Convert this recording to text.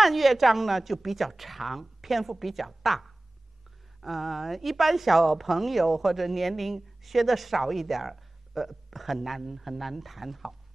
慢乐章呢就比较长，篇幅比较大。一般小朋友或者年龄学的少一点儿，很难很难弹好。